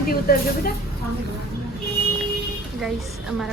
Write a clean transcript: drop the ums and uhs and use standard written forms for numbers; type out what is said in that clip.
ઉતરજો બેટા. ગાઈસ, અમારા.